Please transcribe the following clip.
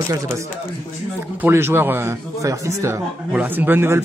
Ok, ça passe. Pour les joueurs Fire Fist, voilà, c'est une bonne nouvelle.